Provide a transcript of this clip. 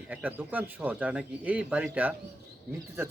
একটা দোকান সহ যারা নাকি এই বাড়িটা নিতে চাচ্ছেন।